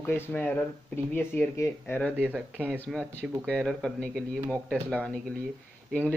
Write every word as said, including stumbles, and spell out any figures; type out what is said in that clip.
है, इसमें error previous year के एरर दे रखे हैं। इसमें अच्छी बुक है एरर करने के लिए, मॉक टेस्ट लगाने के लिए। इंग्लिश।